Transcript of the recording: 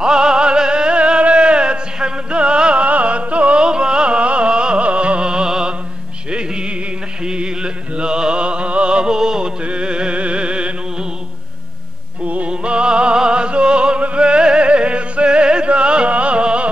על ארץ חמדה טובה שהנחיל לאבותינו ומזון וצדקה.